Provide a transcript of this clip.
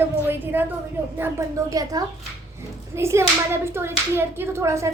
हो गई थी ना, तो वीडियो अपने आप बंद हो गया था, इसलिए मम्मा ने अभी स्टोरेज क्लियर की तो थोड़ा सा।